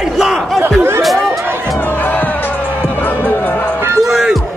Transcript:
Line. 3.